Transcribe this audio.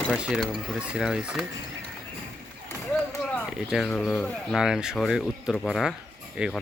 পাশে এরকম করে ছেঁড়া হয়েছে। এটা হলো নারায়ণ শহরের উত্তরপাড়া। এই।